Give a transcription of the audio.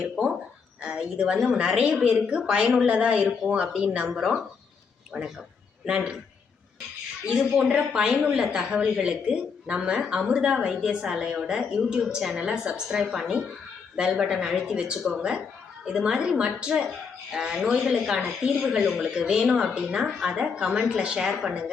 இருக்கும். இது வந்து நிறைய பேருக்கு பயனுள்ளதாக இருக்கும் அப்படின்னு நம்புகிறோம். வணக்கம், நன்றி. இது போன்ற பயனுள்ள தகவல்களுக்கு நம்ம அமிர்தா வைத்தியசாலையோட யூடியூப் சேனலை சப்ஸ்கிரைப் பண்ணி பெல் பட்டன் அழுத்தி வச்சுக்கோங்க. இது மாதிரி மற்ற நோய்களுக்கான தீர்வுகள் உங்களுக்கு வேணும் அப்படின்னா அதை கமெண்ட்டில் ஷேர் பண்ணுங்கள்.